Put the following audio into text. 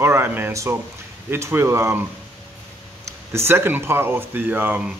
All right, man. So it will the second part of the